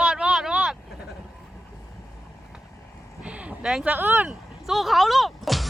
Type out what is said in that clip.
อดวอดวอด แดงสะอื้นสู้เขาลูก